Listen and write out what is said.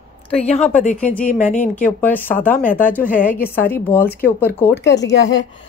तो यहाँ पर देखें जी, मैंने इनके ऊपर सादा मैदा जो है ये सारी बॉल्स के ऊपर कोट कर लिया है।